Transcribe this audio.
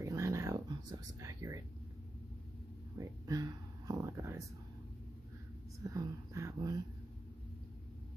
Line out so it's accurate. Wait, hold on, guys. So that one.